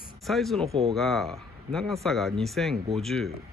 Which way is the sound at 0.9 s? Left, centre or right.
Centre.